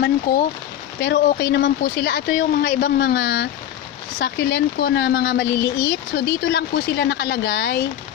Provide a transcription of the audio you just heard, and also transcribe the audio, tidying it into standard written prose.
Ko. Pero okay naman po sila. Ito yung mga ibang mga succulent ko na mga maliliit. So dito lang po sila nakalagay.